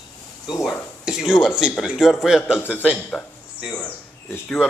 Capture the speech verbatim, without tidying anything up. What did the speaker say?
Stewart. Stewart, sí, pero Stewart fue hasta el sesenta. Stewart. Stewart.